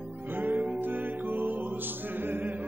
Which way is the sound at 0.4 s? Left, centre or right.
Right.